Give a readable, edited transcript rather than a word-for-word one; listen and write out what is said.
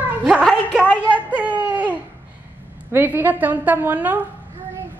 ¡Ay, cállate! Ve, fíjate, un tamono.